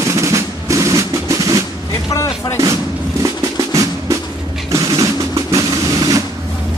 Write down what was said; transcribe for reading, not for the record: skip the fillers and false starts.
Siempre de frente.